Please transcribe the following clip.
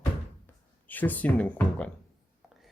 쉴 수 있는 공간.